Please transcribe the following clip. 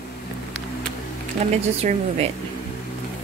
Let me just remove it.